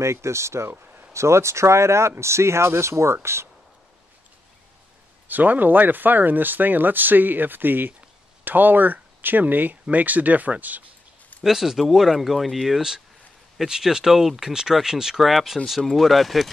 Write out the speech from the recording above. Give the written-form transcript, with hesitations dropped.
Make this stove. So let's try it out and see how this works. So I'm going to light a fire in this thing and let's see if the taller chimney makes a difference. This is the wood I'm going to use. It's just old construction scraps and some wood I picked